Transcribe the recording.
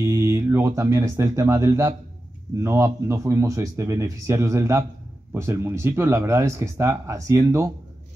Y luego también está el tema del DAP. No fuimos beneficiarios del DAP. Pues el municipio la verdad es que está haciendo.